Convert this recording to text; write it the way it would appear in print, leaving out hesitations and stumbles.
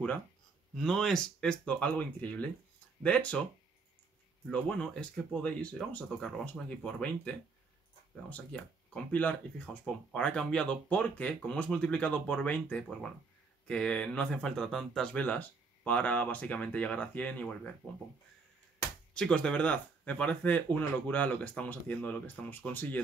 ¿No es esto algo increíble? De hecho, lo bueno es que podéis... Vamos a tocarlo, vamos a poner aquí por 20. Le damos aquí a compilar y fijaos, pum, ahora ha cambiado porque, como hemos multiplicado por 20, pues bueno, que no hacen falta tantas velas para básicamente llegar a 100 y volver, pum, pum. Chicos, de verdad, me parece una locura lo que estamos haciendo, lo que estamos consiguiendo.